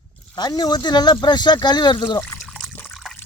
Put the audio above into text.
தண்ணி ஊற்றி நல்லா ஃப்ரெஷ்ஷாக கழுவி எடுத்துக்கிறோம்.